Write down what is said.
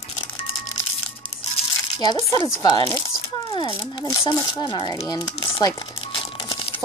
Yeah, this set is fun. It's fun. I'm having so much fun already, and it's like